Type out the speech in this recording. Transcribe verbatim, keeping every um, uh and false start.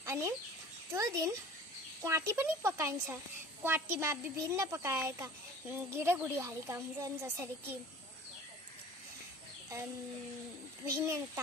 अनि त्यो दिन क्वाटी पनि पकाइन्छ। क्वाटीमा विभिन्न प्रकारका गेडागुडी हालेका हुन्छन्, जसरी कि विभिन्न।